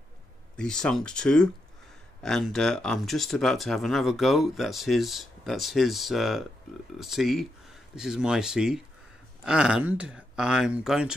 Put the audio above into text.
He sunk two, and I'm just about to have another go. That's his sea. This is my sea, and I'm going to